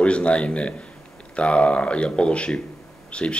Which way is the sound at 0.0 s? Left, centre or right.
Left.